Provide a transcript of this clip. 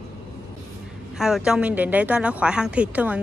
Hai vợ chồng mình đến đây toàn là khoái hàng thịt thôi mọi người.